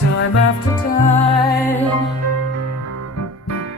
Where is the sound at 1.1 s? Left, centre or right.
Centre.